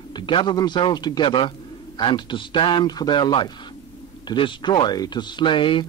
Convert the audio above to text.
To gather themselves together and to stand for their life, to destroy, to slay,